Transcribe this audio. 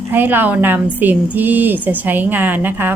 ให้เรานำซิมที่จะใช้งานนะคะ